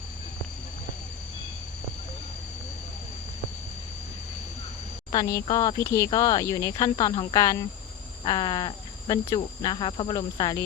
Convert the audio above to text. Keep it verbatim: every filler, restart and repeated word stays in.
ตอนนี้ก็พิธีก็อยู่ในขั้นตอนของการ อ่าบรรจุนะคะ พระบรมสารี